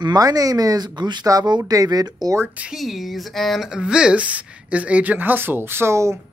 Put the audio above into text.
My name is Gustavo David Ortiz, and this is Agent Hustle. So,